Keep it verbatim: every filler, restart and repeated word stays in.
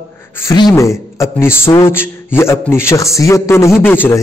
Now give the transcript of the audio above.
Free में अपनी सोच या अपनी शख्सियत तो नहीं बेच रहे।